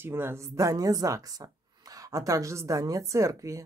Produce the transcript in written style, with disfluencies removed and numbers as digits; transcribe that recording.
Здание ЗАГСа, а также здание церкви.